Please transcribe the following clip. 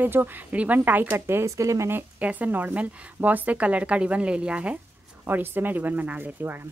जो ribbon tie करते हैं इसके लिए मैंने ऐसे नॉर्मल बहुत से कलर का रिबन ले लिया है और इससे मैं रिबन बना लेती हूँ आराम।